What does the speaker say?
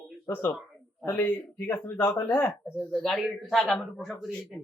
বুঝছো? তাহলে ঠিক আছে, তুমি যাও তাহলে। হ্যাঁ। আচ্ছা, গাড়ি একটু থাক, আমি একটু প্রসাব করে এসে।